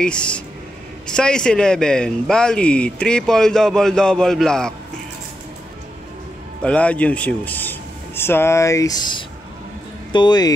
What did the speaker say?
Size 11, Bali, triple double double black. Palladium shoes. Size 2A.